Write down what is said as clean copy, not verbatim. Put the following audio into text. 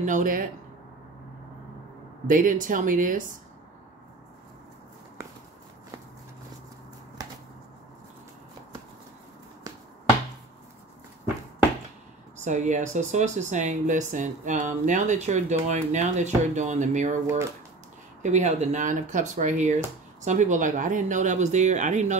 Know that. They didn't tell me this. So yeah, so Source is saying, listen, now that you're doing the mirror work, here we have the Nine of Cups right here. Some people are like, I didn't know that was there. I didn't know.